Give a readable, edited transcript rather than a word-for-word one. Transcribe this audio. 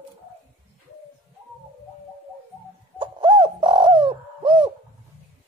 (no speech)